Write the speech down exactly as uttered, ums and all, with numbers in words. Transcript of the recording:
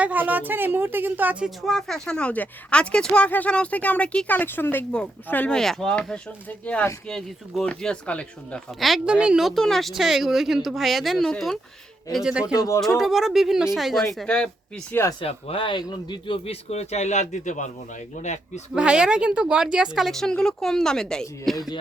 ভালো আছেন। এই মুহূর্তে কিন্তু আছি ছোঁয়া ফ্যাশন হাউসে। আজকে ছোঁয়া ফ্যাশন হাউস থেকে আমরা কি কালেকশন দেখবো সোহেল ভাইয়া? ছোঁয়া ফ্যাশন থেকে আজকে কিছু গর্জিয়াস কালেকশন দেখাবো। একদমই নতুন আসছে এগুলো কিন্তু ভাইয়াদের নতুন। এই যে দেখেন, ছোট বড় বিভিন্ন সাইজ আছে। কয়েকটা পিসই আছে আপু। হ্যাঁ, এগুলো দ্বিতীয় পিস করে চাইলে আর দিতে পারবো না, এগুলো এক পিস। ভাইয়ারা কিন্তু গর্জিয়াস কালেকশন গুলো কম দামে দেয়। এই যে।